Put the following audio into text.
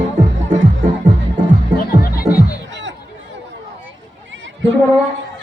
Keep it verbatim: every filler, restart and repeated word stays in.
শুরু করো।